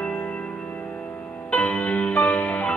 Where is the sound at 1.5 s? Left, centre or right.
Left.